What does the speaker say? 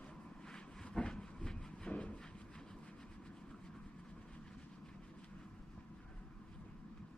(no speech)